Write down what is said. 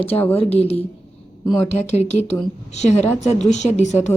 वर गेली. मोठ्या खिडकीतून शहराचं दृश्य दिसत होतं.